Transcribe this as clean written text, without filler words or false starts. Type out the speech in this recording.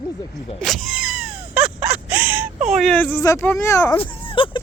Wózek mi weź. O Jezu, zapomniałam.